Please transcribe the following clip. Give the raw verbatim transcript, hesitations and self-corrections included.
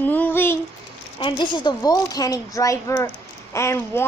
Moving, and this is the volcanic driver and one.